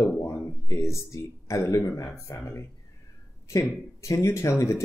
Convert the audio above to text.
One is the adalimumab family. Kim, can you tell me the